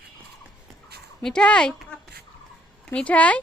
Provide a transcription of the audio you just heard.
মিঠাই, মিঠাই।